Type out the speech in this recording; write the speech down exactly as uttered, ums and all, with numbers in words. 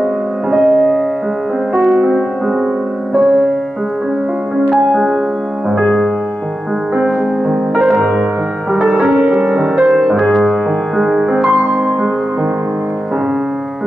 (no speech)